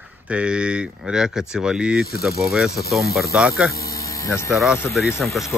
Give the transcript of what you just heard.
Tai reikia atsivalyti dabar visą tom bardaką, nes terasą darysim kažkur.